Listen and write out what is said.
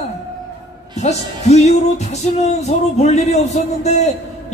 다시 그 이후로 다시는 서로 볼 일이 없었는데.